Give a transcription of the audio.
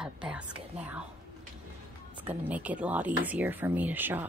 A basket now. It's going to make it a lot easier for me to shop.